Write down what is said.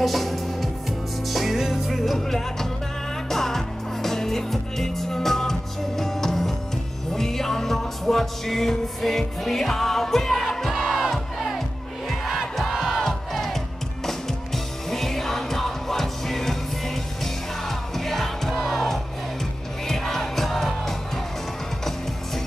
You through like a magpie, and live a little not you. We are not what you think we are. We are golden. We are golden. We are not what you think we are. We are golden. We are golden.